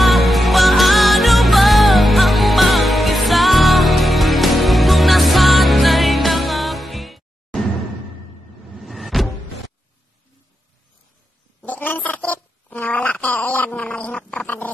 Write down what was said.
Paano ba ang mag-isa kung nasanay na aking Di man sakit nga wala kay uyab nga maghinuktok ka diri.